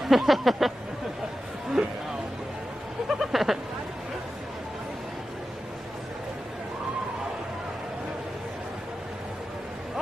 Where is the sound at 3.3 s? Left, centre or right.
Centre.